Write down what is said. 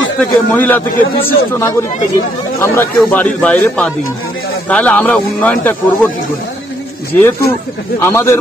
থেকে, মহিলা থেকে, বিশিষ্ট নাগরিক থেকে আমরা কেউ বাড়ির বাইরে পা দিই না। তাহলে আমরা উন্নয়নটা করব কি করে? যেহেতু আমাদের।